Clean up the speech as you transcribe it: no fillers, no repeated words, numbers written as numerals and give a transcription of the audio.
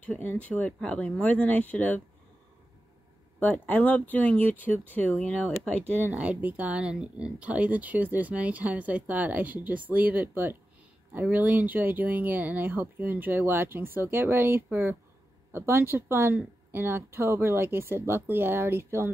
into it, probably more than I should have. But I love doing YouTube too. You know, if I didn't, I'd be gone. And tell you the truth, there's many times I thought I should just leave it, but I really enjoy doing it, and I hope you enjoy watching. So get ready for a bunch of fun in October. Like I said, luckily I already filmed.